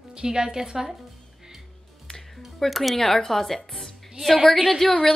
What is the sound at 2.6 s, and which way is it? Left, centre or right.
A woman's voice, centre.